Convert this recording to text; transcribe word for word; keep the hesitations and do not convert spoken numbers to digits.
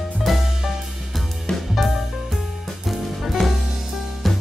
(no speech)